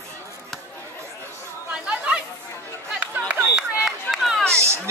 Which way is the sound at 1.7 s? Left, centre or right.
Centre.